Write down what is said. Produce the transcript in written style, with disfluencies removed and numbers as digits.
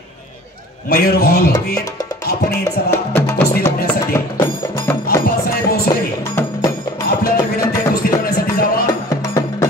मयूर भाऊ आपण चला कुस्ती लावण्यासाठी. आप्पासाहेब भोसले, आपल्याला विनंती आहे, कुस्ती लावण्यासाठी जावा.